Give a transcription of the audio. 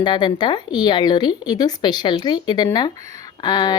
ಆದಂಥ ಈ ಅಳ್ಳು ರೀ, ಇದು ಸ್ಪೆಷಲ್ ರೀ. ಇದನ್ನು.